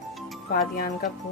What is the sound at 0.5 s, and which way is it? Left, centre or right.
Speech, left.